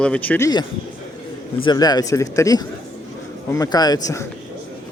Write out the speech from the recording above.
Коли вечоріє, з'являються ліхтарі, вмикаються.